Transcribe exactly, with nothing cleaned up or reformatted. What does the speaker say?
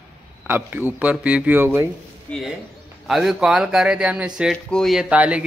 अब ऊपर पीओपी हो गई। ये अभी कॉल कर रहे थे हमने सेठ को, ये ताले।